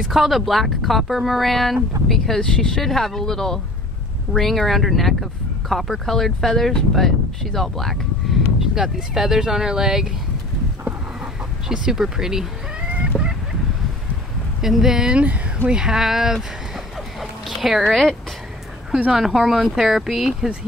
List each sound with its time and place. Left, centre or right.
0.0 s speech: centre
11.7 s speech: centre
13.1 s a sound: centre
14.6 s speech: centre
15.1 s speech: right; by 16.4 s centre
17.2 s a sound: centre
19.1 s speech: centre